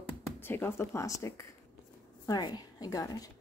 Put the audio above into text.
Take off the plastic. Alright, I got it.